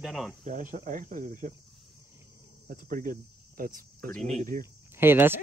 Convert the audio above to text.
Dead on. Yeah, I expected a ship. That's a pretty good. That's really pretty neat. Good here. Hey, that's.